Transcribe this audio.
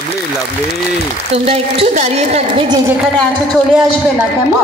Lovely. তোমরা একটু দাঁড়িয়ে থাকবে, যে যেখানে আছো চলে আসবে না, কেমন?